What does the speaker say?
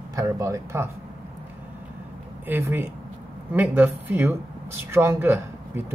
parabolic path. If we make the field stronger